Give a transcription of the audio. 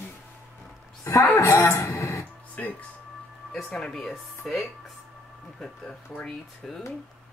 Huh? 6. It's gonna be a 6. You put the 42.